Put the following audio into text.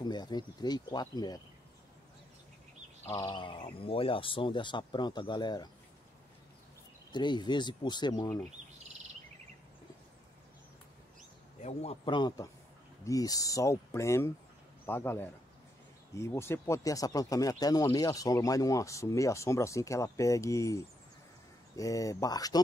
Metros, entre 3 e 4 metros. A molhação dessa planta, galera, 3 vezes por semana. É uma planta de sol pleno, tá, galera? E você pode ter essa planta também até numa meia sombra, mas numa meia sombra assim que ela pegue bastante.